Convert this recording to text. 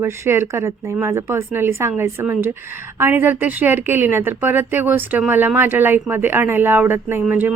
Share करत नाही, माझं पर्सनली सांगायचं म्हणजे. आणि जर ते शेअर केली ना, तर परत ते गोष्ट मला माझ्या लाईफमध्ये आणायला आवडत नाही. म्हणजे.